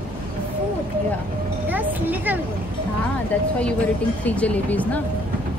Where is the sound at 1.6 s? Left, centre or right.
Centre.